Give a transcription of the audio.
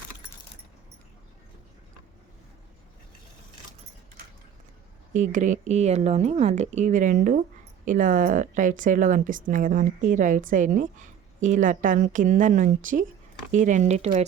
ఈ ఎల్లోని మళ్ళీ ఇవి రెండు ఇలా రైట్ సైడ్లో కనిపిస్తున్నాయి కదా మనకి, ఈ రైట్ సైడ్ని ఇలా టర్న్ కింద నుంచి ఈ రెండింటి వైర్స్.